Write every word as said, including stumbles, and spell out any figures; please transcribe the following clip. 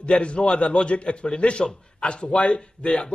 There is no other logic explanation as to why they are.